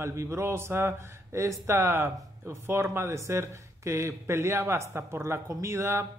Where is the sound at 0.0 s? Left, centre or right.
Right.